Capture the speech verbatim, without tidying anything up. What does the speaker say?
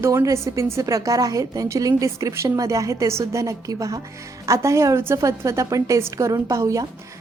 दोन रेसिपींचे प्रकार आहेत, त्यांची लिंक डिस्क्रिप्शनमध्ये आहे, ते सुद्धा नक्की पहा. आता हे अळूचं फतफत आपण टेस्ट करून पाहूया.